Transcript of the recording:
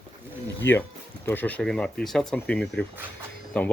Є то, що ширина 50 см, там.